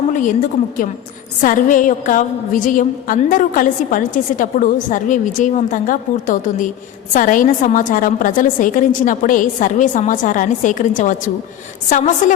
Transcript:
ఎందుకు ముఖ్యం? సర్వే యొక్క విజయం అందరూ కలిసి పనిచేసేటప్పుడు సర్వే విజయవంతంగా పూర్తవుతుంది. సరైన సమాచారం ప్రజలు సేకరించినప్పుడే సర్వే సమాచారాన్ని సేకరించవచ్చు. సమస్యల.